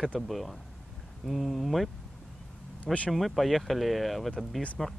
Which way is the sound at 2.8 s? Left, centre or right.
Left.